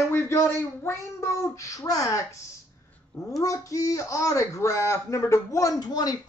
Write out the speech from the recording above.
And we've got a Rainbow Tracks rookie autograph, number to 125.